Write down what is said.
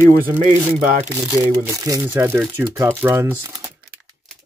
He was amazing back in the day when the Kings had their two cup runs.